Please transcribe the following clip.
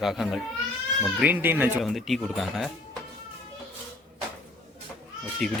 ரகங்கள். நம்ம க்ரீன் டீன்னு நினச்சி வந்து டீ கொடுக்காங்க. டீ குடி.